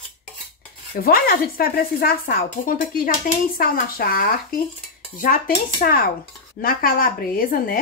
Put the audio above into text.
Eu vou olhar, gente, se vai precisar sal. Por conta que já tem sal na charque, já tem sal na calabresa, né?